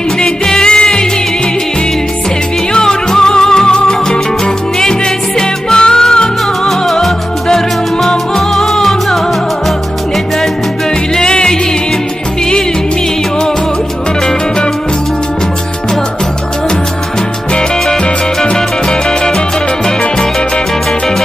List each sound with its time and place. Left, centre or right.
0.2 s music: centre
2.7 s music: centre
6.7 s music: centre
11.1 s music: centre
17.6 s music: left